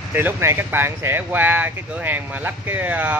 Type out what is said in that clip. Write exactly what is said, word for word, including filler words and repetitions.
Thì lúc này các bạn sẽ qua cái cửa hàng mà lắp cái.